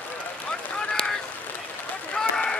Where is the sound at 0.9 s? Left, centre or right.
Centre.